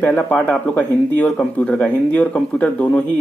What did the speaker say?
पहला पार्ट आप लोग का हिंदी और कंप्यूटर का। हिंदी और कंप्यूटर दोनों ही।